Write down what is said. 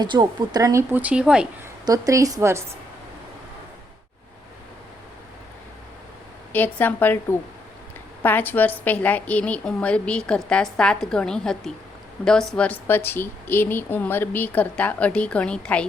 જો પુત્રની પૂછી હોય તો 30 વર્ષ. એક્ઝામ્પલ 2. 5 વર્ષ પહેલાં એની ઉંમર બી કરતાં 7 ગણી હતી. 10 વર્ષ પછી એની ઉંમર બી કરતાં 2.5 ગણી થાય.